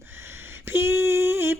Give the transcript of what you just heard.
พี่